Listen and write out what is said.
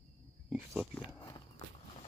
You flip you.